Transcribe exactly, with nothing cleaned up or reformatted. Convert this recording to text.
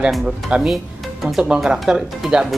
Yang menurut kami untuk membangun karakter itu tidak.